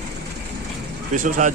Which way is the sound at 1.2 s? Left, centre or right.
Right.